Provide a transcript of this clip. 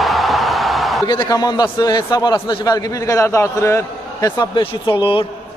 Gede komandası hesab arasındakı fərqi bir qədər də artırır. Hesab 5-3 olur.